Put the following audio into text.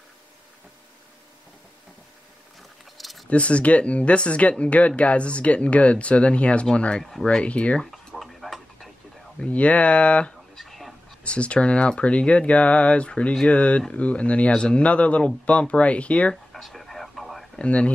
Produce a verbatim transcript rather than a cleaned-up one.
This is getting, this is getting good, guys. This is getting good. So then he has one right, right here. Yeah. This is turning out pretty good, guys. Pretty good. Ooh, and then he has another little bump right here. And then he